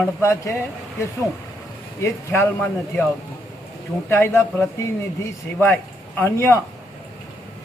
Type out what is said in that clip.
ભણતા છે કે શું, એ જ ખ્યાલમાં નથી આવતું. ચૂંટાયેલા પ્રતિનિધિ સિવાય અન્ય.